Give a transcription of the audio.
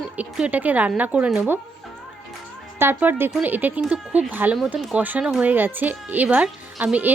একটু এটাকে রান্না করে নেব। তারপর দেখুন এটা কিন্তু খুব ভালো মতন কষানো হয়ে গেছে। এবার আমি এর